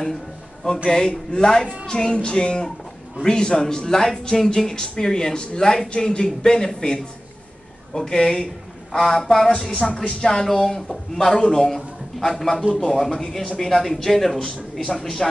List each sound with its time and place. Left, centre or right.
0.8 s speech: centre
9.7 s speech: left
10.2 s speech: centre